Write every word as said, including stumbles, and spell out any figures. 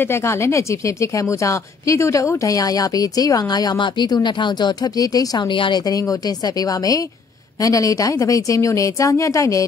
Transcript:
စစ်တပ်ကလက်နက်ကြီးဖြင့်ပစ်ခတ်မှုကြောင့်ပြည်သူတအုပ်ဒဏ်ရာရပြီးကျေးရွာငါးရွာမှပြည်သူနှစ်ထောင်ကျော်ထွက်ပြေးတိမ်းရှောင်နေရတဲ့သတင်းကိုတင်ဆက်ပေးပါမယ်။မန္တလေးတိုင်းသပိတ်ကျင်းမြို့နယ်ကြာညက်တိုက်နယ်။